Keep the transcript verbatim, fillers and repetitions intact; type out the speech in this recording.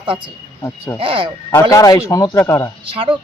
আছে। আচ্ছা। হ্যাঁ। আর কারা এই সনদরা কারা? স্মারক।